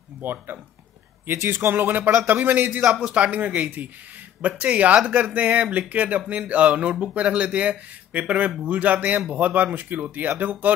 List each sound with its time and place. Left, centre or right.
0.2 s speech: right
2.8 s speech: centre; by 10.7 s right